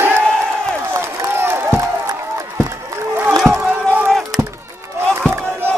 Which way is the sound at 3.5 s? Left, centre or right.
Right.